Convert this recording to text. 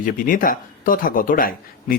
BJP নেতা তথাগত রায়।